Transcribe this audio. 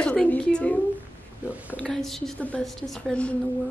Thank you. You're welcome. Guys, she's the bestest friend in the world.